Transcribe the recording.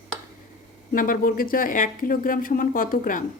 Number বর্গের জ, 1 kilogram সমান কত গ্রাম?